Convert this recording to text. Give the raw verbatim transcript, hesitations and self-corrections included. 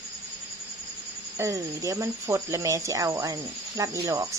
เออเดี๋ยวมันฟดแล้วแม่จะเอาอันรับอีหลอก